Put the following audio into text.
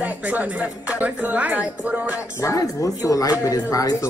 Why is voice so light but his body so